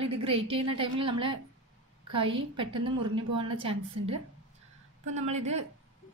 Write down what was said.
ഇത് ഗ്രേറ്റ് ചെയ്യുന്ന ടൈമിൽ നമ്മളെ കൈ പെട്ടെന്ന് മുറിഞ്ഞു പോകാനുള്ള ചാൻസ് ഉണ്ട്. അപ്പോൾ നമ്മളിത്